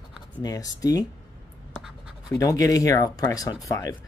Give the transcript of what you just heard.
Nasty. If we don't get it here, I'll price hunt 5.